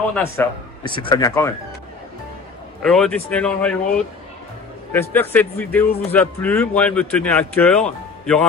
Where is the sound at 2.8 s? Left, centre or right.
Centre.